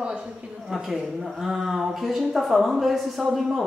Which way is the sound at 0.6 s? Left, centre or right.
Centre.